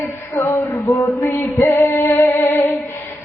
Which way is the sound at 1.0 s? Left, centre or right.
Left.